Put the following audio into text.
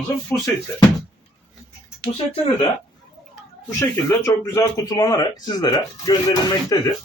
Puseti. Pusetini de bu şekilde çok güzel kutulanarak sizlere gönderilmektedir.